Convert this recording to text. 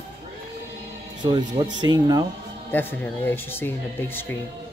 So it's worth seeing now? Definitely, you should see it in a big screen.